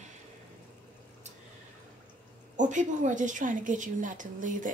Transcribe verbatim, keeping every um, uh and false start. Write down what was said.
Or people who are just trying to get you not to leave the